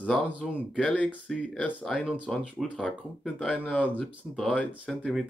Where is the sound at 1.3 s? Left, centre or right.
Centre.